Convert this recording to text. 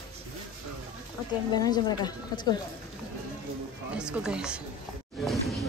Oke, biarin aja mereka. Let's go. Let's go, guys.